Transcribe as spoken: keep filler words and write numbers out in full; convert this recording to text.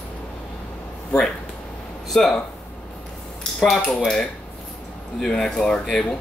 Break. So, proper way to do an X L R cable.